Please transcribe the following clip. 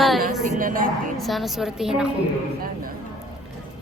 Tingnan natin. Sana swertihin ako. Sana.